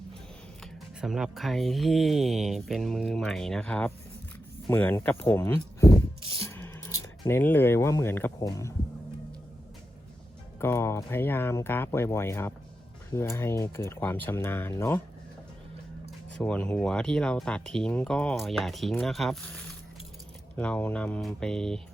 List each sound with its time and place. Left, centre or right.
0.6 s speech: centre
10.6 s speech: centre
16.4 s speech: centre